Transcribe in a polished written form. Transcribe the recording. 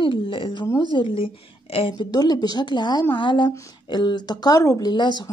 الرموز اللي بتدل بشكل عام على التقرب لله سبحانه.